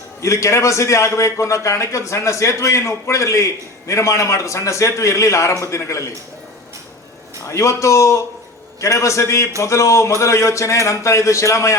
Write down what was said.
ಇದು ಕೆರೆ ಬಸದಿ ಆಗಬೇಕು ಅನ್ನೋ ಕಾರಣಕ್ಕೆ ಒಂದು ಸಣ್ಣ ಸೇತುವೆಯನ್ನು ಕೂಡ ಇದರಲ್ಲಿ ನಿರ್ಮಾಣ ಮಾಡಿದ್ರು. ಸಣ್ಣ ಸೇತುವೆ ಇರಲಿಲ್ಲ ಆರಂಭದ ದಿನಗಳಲ್ಲಿ. ಇವತ್ತು ಕೆರೆ ಬಸದಿ ಮೊದಲು ಯೋಚನೆ, ನಂತರ ಇದು ಶಿಲಾಮಯ.